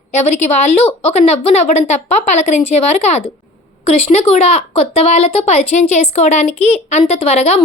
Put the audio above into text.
ఎవరికి వాళ్ళు ఒక నవ్వు నవ్వడం తప్ప పలకరించేవారు కాదు. కృష్ణ కూడా కొత్త వాళ్ళతో పరిచయం చేసుకోవడానికి అంత త్వరగా.